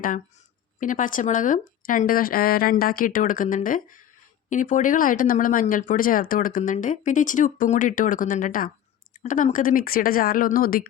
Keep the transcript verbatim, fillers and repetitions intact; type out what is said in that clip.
പിന്നെ പച്ചമുളക് രണ്ട് രണ്ടാക്കി ഇട്ട് കൊടുക്കുന്നുണ്ട്. ഇനി പൊടികളായിട്ട് നമ്മൾ മഞ്ഞൾപ്പൊടി ചേർത്ത് കൊടുക്കുന്നുണ്ട്. പിന്നെ ഇച്ചിരി ഉപ്പും കൂടി ഇട്ട് കൊടുക്കുന്നുണ്ട് കേട്ടോ. എന്നിട്ട് നമുക്കിത് മിക്സിയുടെ ജാറിലൊന്ന് ഒതുക്കി.